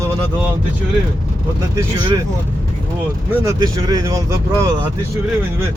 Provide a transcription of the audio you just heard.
Вона дала вам 1000 гривень. От на 1000 гривень. От. Ми на 1000 гривень вам заправили, а 1000 гривень ви.